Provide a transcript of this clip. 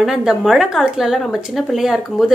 ஆனா இந்த மழை காலத்துல எல்லாம் நம்ம சின்ன பிள்ளையா இருக்கும்போது.